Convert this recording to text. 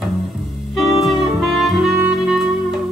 (no speech)